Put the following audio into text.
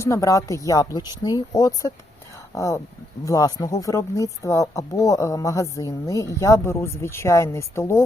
Можна брати яблучний оцет власного виробництва або магазинний. Я беру звичайний столовий.